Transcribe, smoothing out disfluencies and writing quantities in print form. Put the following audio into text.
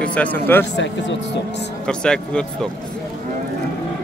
84 8 39. 48 39.